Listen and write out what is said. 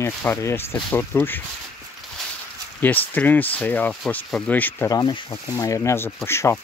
Care este totuși, e strânsă, ea a fost pe 12 rame și acum iernează pe 7.